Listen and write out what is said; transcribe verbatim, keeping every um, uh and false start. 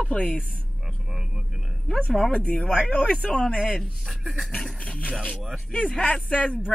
Please. That's what I was looking at. What's wrong with you? Why are you always so on edge? You gotta watch these. His hat says.